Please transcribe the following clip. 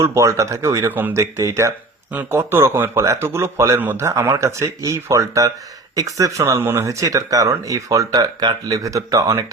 বলটা থাকে ওই রকম দেখতে। এটা কত রকমের ফল, এতগুলো ফলের মধ্যে আমার কাছে এই ফলটার এক্সেপশনাল মনে হয়েছে। এটার কারণ এই ফলটা কাটলে ভেতরটা অনেকটা।